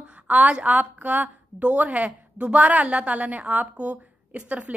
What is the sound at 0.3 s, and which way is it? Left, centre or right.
A woman's voice, right.